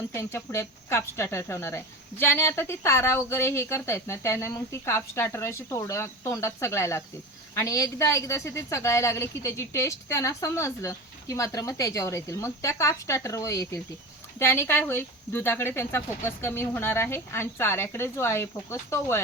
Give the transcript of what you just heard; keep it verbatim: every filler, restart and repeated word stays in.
त्यांच्या पुढ्यात काप स्टार्टर ठेवणार आहे. ज्याने आता ती तारा वगैरे हे करतायत ना, त्याने मग ती काप स्टार्टर अशी थोडं तोंडात चगळायला लागतील आणि एकदा एकदा असे ते चगळायला लागले की त्याची टेस्ट त्यांना समजलं की मात्र मग त्याच्यावर येतील, मग त्या काप स्टार्टरवर येतील ती. त्याने काय होईल, दुधाकडे त्यांचा फोकस कमी होणार आहे आणि चाऱ्याकडे जो आहे फोकस तो वळ.